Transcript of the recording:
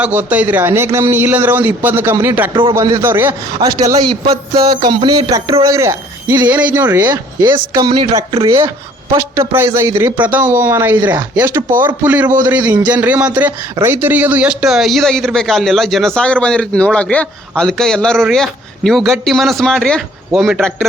ಗೊತ್ತೈತ್ರಿ. ಅನೇಕ ನಮ್ನಿ ಇಲ್ಲಂದ್ರೆ ಒಂದು 20 ಕಂಪ್ನಿ ಟ್ರ್ಯಾಕ್ಟರ್ಗಳು ಬಂದಿರ್ತಾವ್ರಿ. ಅಷ್ಟೆಲ್ಲ 20 ಕಂಪ್ನಿ ಟ್ರ್ಯಾಕ್ಟರ್ ಒಳಗೆ ರೀ ಇದು ಏನೈತಿ ನೋಡ್ರಿ, ಏಸ್ ಕಂಪ್ನಿ ಟ್ರ್ಯಾಕ್ಟರ್ ರೀ ಫಸ್ಟ್ ಪ್ರೈಸ್ ಐತ್ರಿ, ಪ್ರಥಮ ಬಹುಮಾನ ಐತ್ರಿ. ಎಷ್ಟು ಪವರ್ಫುಲ್ ಇರ್ಬೋದು ರೀ ಇದು ಇಂಜನ್ ರೀ. ಮತ್ತು ರೀ ರೈತರಿಗೆ ಅದು ಎಷ್ಟು ಇದಾಗಿರ್ಬೇಕು. ಅಲ್ಲೆಲ್ಲ ಜನಸಾಗರ ಬಂದಿರ್ತೈತಿ ನೋಡಕ್ರಿ. ಅದಕ್ಕೆ ಎಲ್ಲರೂ ರೀ ನೀವು ಗಟ್ಟಿ ಮನಸ್ಸು ಮಾಡಿರಿ ಒಮ್ಮೆ ಟ್ರ್ಯಾಕ್ಟರ್.